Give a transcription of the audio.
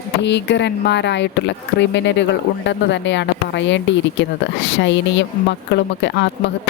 ഭീകരന്മാരായിട്ടുള്ള ക്രിമിനലുകൾ ഉണ്ടെന്ന് തന്നെയാണ് പറയേണ്ടിയിരിക്കുന്നത്. ഷൈനിയും മക്കളുമൊക്കെ ആത്മഹത്യ.